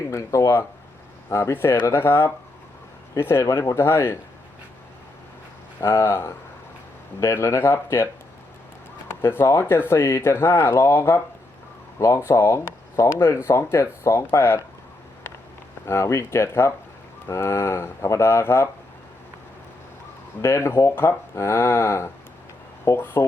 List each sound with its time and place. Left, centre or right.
0.1 s speech: left
5.8 s speech: left
9.2 s speech: left
15.9 s speech: left
20.4 s speech: left